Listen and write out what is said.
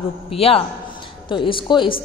रुपया। तो इसको इस